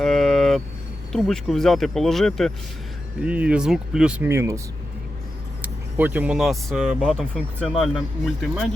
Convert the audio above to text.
Трубочку взяти, положити і звук плюс-мінус. Потім у нас багатофункціональна мультимедіа.